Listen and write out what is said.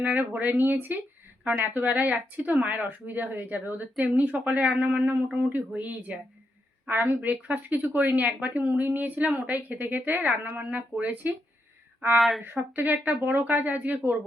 ভরে নিয়েছি, কারণ এত বেলায় যাচ্ছি তো মায়ের অসুবিধা হয়ে যাবে। ওদের তো এমনি সকালে রান্না বান্না মোটামুটি হয়েই যায়। আর আমি ব্রেকফাস্ট কিছু করিনি, এক বাটি মুড়ি নিয়েছিলাম, ওটাই খেতে খেতে রান্না বান্না করেছি। আর সবথেকে একটা বড় কাজ আজকে করব।